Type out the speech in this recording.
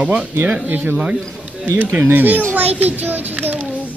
Robot, yeah, if you like. You can name it. Whitey George the Robot.